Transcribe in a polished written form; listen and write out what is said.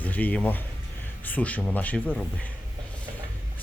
Гріємо, сушимо наші вироби.